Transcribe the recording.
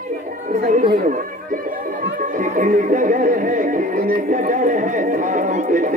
হৈ যাব। चिकनी डगर है, गिरने का डर है, थाम के।